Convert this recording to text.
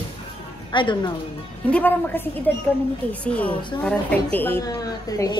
I don't know. Hindi, parang magkasing edad kami ni Casey eh. Oh, so parang 38. Mga 38.